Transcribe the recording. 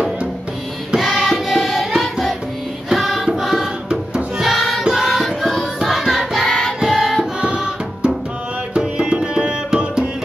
Il est né le divin enfant, chantons tous son avènement. Ah, qu'il est beau, qu'il